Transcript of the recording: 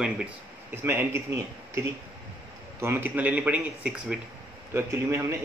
N bits, इसमें N कितनी है 3, तो हमें कितना लेनी पड़ेंगे 6 बिट। तो एक्चुअली में हमने